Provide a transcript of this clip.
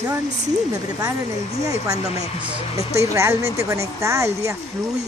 Sí, me preparo en el día y cuando me estoy realmente conectada, el día fluye.